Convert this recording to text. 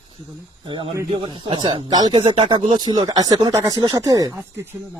কি বলে? আচ্ছা, কালকে যে টাকাগুলো ছিল, আজকে কোনো টাকা ছিল সাথে? আজকে ছিল না।